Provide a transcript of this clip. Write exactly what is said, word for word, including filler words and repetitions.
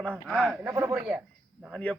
என்ன பண்ண போறீங்க? நான்.